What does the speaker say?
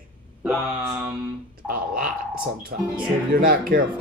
A lot sometimes, if you're not careful.